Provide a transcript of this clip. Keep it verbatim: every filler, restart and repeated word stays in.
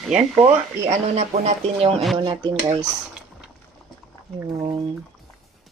Ayan po, i-ano na po natin yung ano natin guys. Yung